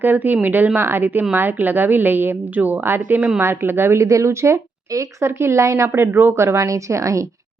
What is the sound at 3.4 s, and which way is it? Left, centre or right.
Speech, right.